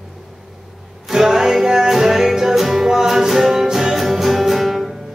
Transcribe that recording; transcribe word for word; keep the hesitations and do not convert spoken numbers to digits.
ไกลแค่ไหนจนกว่าฉันจะ